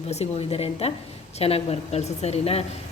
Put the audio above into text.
ಬಸ್ಸಿಗೆ ಹೋಗಿದ್ದಾರೆ ಅಂತ. ಚೆನ್ನಾಗಿ ಬರ್ದು ಕಳಿಸು, ಸರಿನಾ?